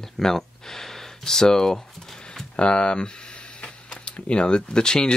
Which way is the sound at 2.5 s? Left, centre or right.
Left.